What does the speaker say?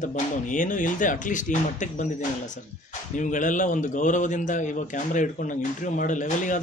ಬಂದವನು ಏನೂ ಇಲ್ಲದೆ ಅಟ್ಲೀಸ್ಟ್ ಈ ಮಟ್ಟಕ್ಕೆ ಬಂದಿದ್ದೀನಲ್ಲ ಸರ್. ನೀವುಗಳೆಲ್ಲ ಒಂದು ಗೌರವದಿಂದ ಇವಾಗ ಕ್ಯಾಮ್ರಾ ಹಿಡ್ಕೊಂಡು ನಂಗೆ ಇಂಟರ್ವ್ಯೂ ಮಾಡೋ ಲೆವೆಲಿಗೆ.